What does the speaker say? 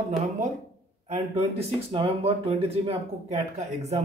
November and 26 नवंबर 23 में आपको cat का एग्जाम।